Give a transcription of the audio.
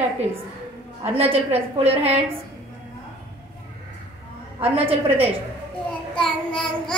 Capitals. Arunachal Pradesh. Fold your hands. Arunachal Pradesh.